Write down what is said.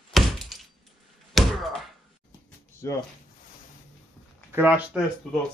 Все. Краш-тест удался.